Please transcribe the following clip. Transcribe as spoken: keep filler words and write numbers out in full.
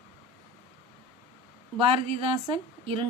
Bharathidasan இரண்டு.